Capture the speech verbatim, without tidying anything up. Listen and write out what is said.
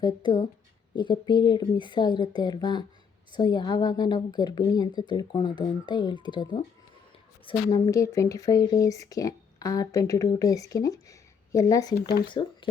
ಇವತ್ತು ಈಗ period miss ಆಗಿರುತ್ತೆ ಅಲ್ವಾ, ಸೊ ಯಾವಾಗ ನಾವು ಗರ್ಭಿಣಿ ಅಂತ ತಿಳ್ಕೊಳೋದು ಅಂತ ಹೇಳ್ತಿರೋದು. ಸೊ ನಮಗೆ ಟ್ವೆಂಟಿ ಫೈವ್ ಡೇಸ್ಗೆ ಆ ಟ್ವೆಂಟಿ ಟೂ ಡೇಸ್ಗೆ ಎಲ್ಲ ಸಿಮ್ಟಮ್ಸು.